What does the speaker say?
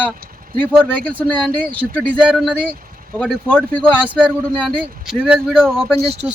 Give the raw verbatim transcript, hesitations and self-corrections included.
Three four vehicles ఉన్నాయండి. Swift Dzire ఉన్నది ఒకటి, Ford Figo Aspire కూడా ఉన్నాయండి. Previous video open చేసి.